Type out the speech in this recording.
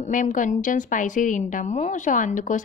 మేము కొంచెం స్పైసీ తింటాము, సో అందుకోసం.